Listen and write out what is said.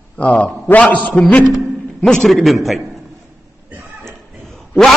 Waa isku mid mushrik dhintay.